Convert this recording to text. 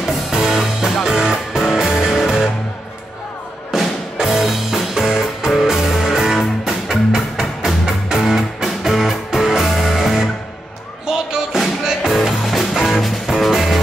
Motocicletta.